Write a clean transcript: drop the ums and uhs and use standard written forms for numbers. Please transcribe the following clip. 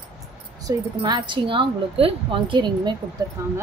So இதுக்கு மேட்சிங்காக உங்களுக்கு வங்கி ரிங்குமே கொடுத்துருக்காங்க.